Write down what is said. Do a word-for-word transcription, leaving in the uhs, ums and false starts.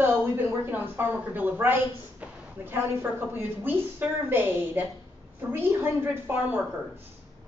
So we've been working on this Farm Worker Bill of Rights in the county for a couple years. We surveyed three hundred farm workers.